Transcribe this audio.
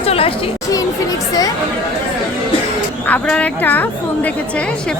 চলে আসছি ইনফিনিক্সে। আবরার একটা ফোন দেখেছে, সে।